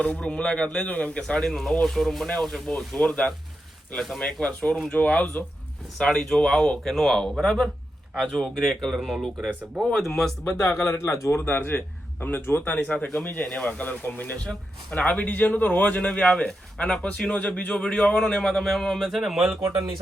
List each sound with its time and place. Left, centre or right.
0.0 s a man's voice: centre
10.4 s a man's voice: left
13.4 s a man's voice: centre